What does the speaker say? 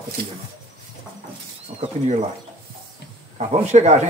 O capineiro lá. Olha o capineiro lá. Acabamos de chegar, gente.